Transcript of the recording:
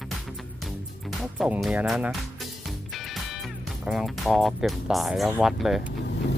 ก็ส่งเนียนะ กำลังพอเก็บสายแล้ววัดเลย